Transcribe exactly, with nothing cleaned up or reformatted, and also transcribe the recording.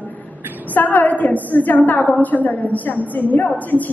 三二一点四这样大光圈的人像镜，因为我近期。